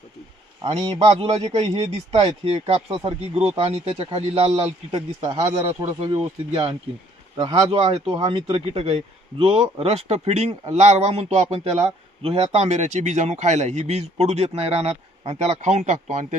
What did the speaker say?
आणि बाजूला जे काही हे दिसत आहेत, हे कापसासारखी ग्रोथ आणि त्याच्या खाली लाल लाल कीटक दिसत आहे, हा जरा थोडासा व्यवस्थित घ्या आणखीन. तर हा जो आहे तो हा मित्र कीटक आहे, जो rust feeding larva म्हणतो आपण त्याला, जो ह्या तांबेऱ्याचे बीजाणू खायला, ही बीज पडू देत नाही रानात आणि त्याला खाऊन टाकतो आणि.